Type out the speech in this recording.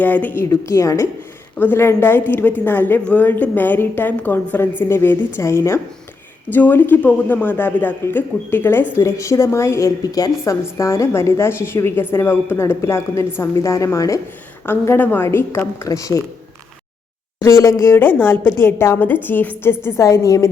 ഇടുക്കിയാണ്. അതുപോലെ 2024-ലെ world maritime കോൺഫറൻസിന്റെ വേദി China. ജോലിക്ക് പോകുന്ന മാതാപിതാക്കൾക്ക് കുട്ടികളെ സുരക്ഷിതമായി ഏൽപ്പിക്കാൻ സംസ്ഥാന വനിതാ ശിശു വികസന വകുപ്പ് നടപ്പിലാക്കുന്ന ഒരു സംവിധാനമാണ് അങ്കണവാടി കം ക്രഷെ. ശ്രീലങ്കയുടെ 48-ാമത് ചീഫ് ജസ്റ്റിസായി നിയമിതനായത്.